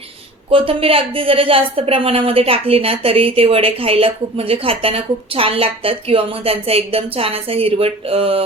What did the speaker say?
कोथिंबीर अगदी जरा जास्त प्रमाणामध्ये टाकली ना तरी ते वडे खायला खूप म्हणजे खाताना खूप छान लागतात किंवा मग त्यांचा एकदम छान असा हिरवट.